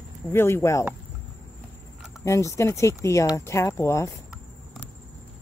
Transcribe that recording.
really well. And I'm just going to take the cap off.